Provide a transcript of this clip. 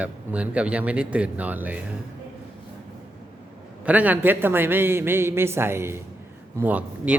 เหมือนกับยังไม่ได้ตื่นนอนเลยฮะ พนักงานเพชรทำไมไม่ใส่ หมวกนิ